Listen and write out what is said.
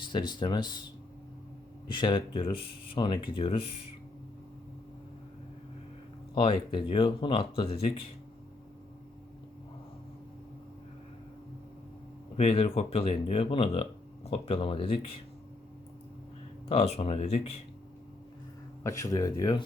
İster istemez işaretliyoruz. Sonraki diyoruz. A ekle diyor. Bunu atla dedik. Verileri kopyalayın diyor. Buna da kopyalama dedik. Daha sonra dedik. Açılıyor diyor.